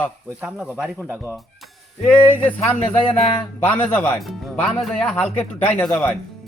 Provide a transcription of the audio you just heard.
ওই কামলা গো বাড়ি কোনটা গো? এই যে সামনে যাইয়া না বামে যাবান, বামে যাইয়া হালকা একটু ডাইনে যাবান।